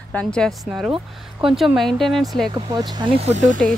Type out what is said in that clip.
Run చేస్తున్నారు. కొంచెం maintenance లేకపోవచ్చు కానీ ఫుడ్ టేస్ట్.